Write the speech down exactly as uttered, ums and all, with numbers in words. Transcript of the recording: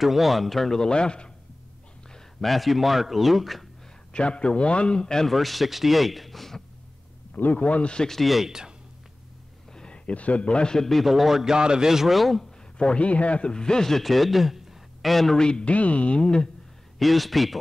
one. Turn to the left. Matthew, Mark, Luke, chapter one and verse sixty-eight. Luke one sixty-eight. It said, "Blessed be the Lord God of Israel, for he hath visited and redeemed his people."